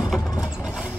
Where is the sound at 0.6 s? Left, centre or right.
Centre.